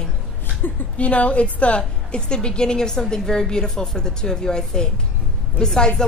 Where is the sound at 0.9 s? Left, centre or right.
Left.